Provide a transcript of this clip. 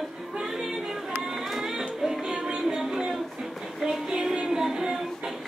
Round and around, we're doing the blue, we're doing the blue.